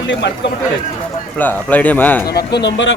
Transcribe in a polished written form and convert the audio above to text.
ಹಪ್ಳ ಹಪ್ಳ ಹಿಡಿಯಮ್ಮ. ನಮ್ಮ ಅಕ್ಕ ನಂಬರ್.